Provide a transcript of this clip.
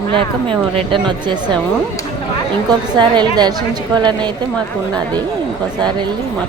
లేక మేము రిటర్న్ వచ్చేసాము. ఇంకొకసారి వెళ్ళి దర్శించుకోవాలని అయితే మాకు ఉన్నది. ఇంకోసారి వెళ్ళి.